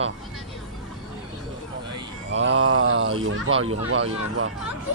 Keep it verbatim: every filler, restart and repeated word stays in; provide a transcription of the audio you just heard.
啊，拥抱，拥抱，拥抱。